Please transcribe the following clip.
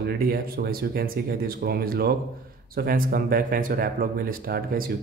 Already app. So guys, you can see guys, this Chrome is locked. So friends, come back friends, your AppLock will start guys. You